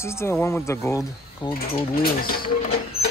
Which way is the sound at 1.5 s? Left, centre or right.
Left.